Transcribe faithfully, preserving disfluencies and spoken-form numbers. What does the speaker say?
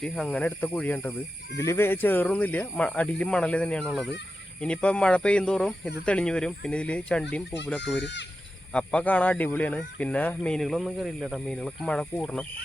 അങ്ങനെ എടുത്ത കുഴിയാണ്ടത്. ഇതിൽ ചേറൊന്നുമില്ല, അടിയിൽ മണൽ തന്നെയാണുള്ളത്. ഇനിയിപ്പോൾ മഴ പെയ്യും തോറും ഇത് തെളിഞ്ഞു വരും. പിന്നെ ഇതിൽ ചണ്ടിയും പൂപ്പിലൊക്കെ വരും. അപ്പം കാണാൻ അടിപൊളിയാണ്. പിന്നെ മീനുകളൊന്നും കയറിയില്ല കേട്ടോ. മീനുകളൊക്കെ മഴ കൂടണം.